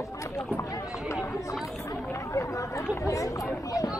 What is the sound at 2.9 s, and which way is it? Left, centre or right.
Speech, left.